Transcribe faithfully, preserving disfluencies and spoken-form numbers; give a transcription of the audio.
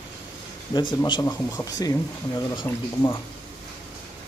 בעצם מה שאנחנו מחפשים, אני אראה לכם דוגמה.